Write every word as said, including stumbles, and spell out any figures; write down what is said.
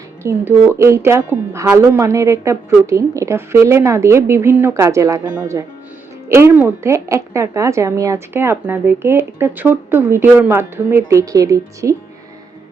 কিন্তু এইটা খুব ভালো মানের একটা প্রোটিন, এটা ফেলে না দিয়ে বিভিন্ন কাজে লাগানো যায়। এর মধ্যে একটা কাজ আমি আজকে আপনাদেরকে একটা ছোট্ট ভিডিওর মাধ্যমে দেখিয়ে দিচ্ছি।